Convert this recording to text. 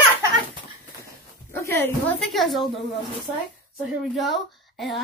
Okay, well, I think you guys all know what I was gonna say. So here we go. And